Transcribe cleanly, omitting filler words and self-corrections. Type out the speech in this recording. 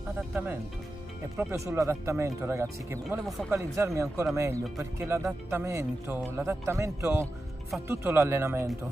Adattamento. È proprio sull'adattamento, ragazzi, che volevo focalizzarmi ancora meglio, perché l'adattamento fa tutto l'allenamento.